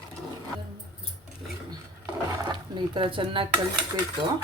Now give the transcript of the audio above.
ಈ ಥರ ಚೆನ್ನಾಗಿ ಕಲಿಸ್ಬೇಕು.